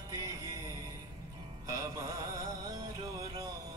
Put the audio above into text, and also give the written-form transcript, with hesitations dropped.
দিয়ে আমার।